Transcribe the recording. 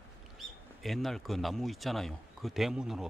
옛날 그 나무 있잖아요. 그 대문으로.